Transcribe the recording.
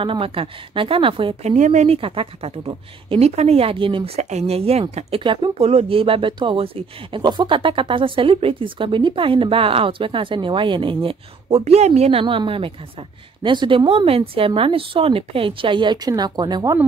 Na maka na Ghanafoɔ yɛpɛ nneɛma ani katakata dodo. Nnipa no yɛ adeɛ nim sɛ ɛnyɛ yɛnka. Akuapem Polo deɛ yi ba bɛtɔɔ hɔ sei, nkurɔfoɔ katakata sɛ celebrities kwan bɛ nipa ahe ne ba out bɛka sɛ nea wayɛ no ɛnyɛ. Obiara mmie n'ano ama amɛkasa. Nanso the moment mmara no sɔɔ ne pɛn akyi a yɛatwe no akɔ no, ɛhɔnom.